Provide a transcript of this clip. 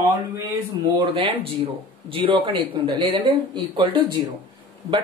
Always more than 0, 0 కన్నా ఎక్కువ ఉండాలి, లేదంటే equal to 0. But